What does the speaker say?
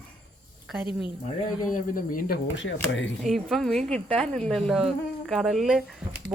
കരിമീൻ. മഴയായി കഴിഞ്ഞാൽ പിന്നെ മീനിന്റെ ഘോഷയാത്രയായിരിക്കും. ഇപ്പം മീൻ കിട്ടാനില്ലല്ലോ കടലിൽ.